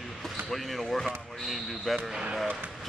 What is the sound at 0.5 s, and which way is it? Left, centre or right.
Speech, centre.